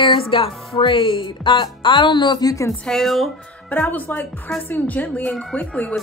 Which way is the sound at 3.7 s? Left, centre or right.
Left.